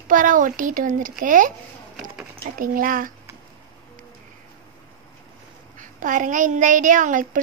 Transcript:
சூப்பராக ஒட்டிட்டு வந்திருக்கு பார்த்தீங்களா? பாருங்கள், இந்த ஐடியா உங்களுக்கு.